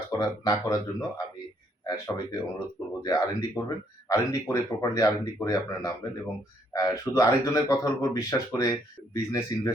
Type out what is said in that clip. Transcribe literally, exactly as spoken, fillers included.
করা না করার জন্য আমি আহ, সবাইকে অনুরোধ করব যে আরএনডি করবেন, আরএনডি করে, প্রপারলি আরএনডি করে আপনারা নামবেন এবং আহ, শুধু আরেকজনের কথার উপর বিশ্বাস করে বিজনেস ইনভেস্ট।